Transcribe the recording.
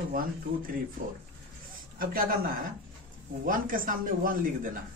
1 2 3 4। अब क्या करना है, 1 के सामने 1 लिख देना।